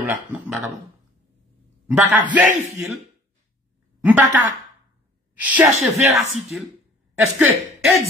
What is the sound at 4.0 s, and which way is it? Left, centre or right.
Speech, centre.